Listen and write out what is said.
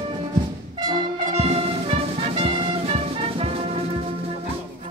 (no speech)